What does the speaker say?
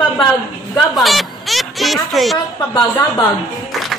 Nakakapagpabagabag. I-straight. Nakakapagpabagabag.